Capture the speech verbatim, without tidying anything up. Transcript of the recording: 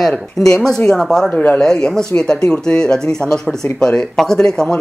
இருக்கும். இந்த எம்எஸ்விக்கான பாராட்டு விழால எம்எஸ்வியை தட்டி கொடுத்து ரஜினி சந்தோஷப்பட்டு சிரிப்பாரு. பக்கத்திலே கமல்.